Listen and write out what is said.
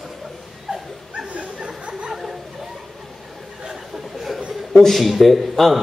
Uscite.